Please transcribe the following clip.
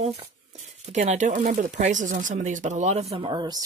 Again, I don't remember the prices on some of these, but a lot of them are